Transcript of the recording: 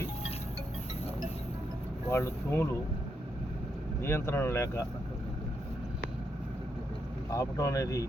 వాళ్ళు తూములు నియంత్రణ లేక ఆపటం అనేది.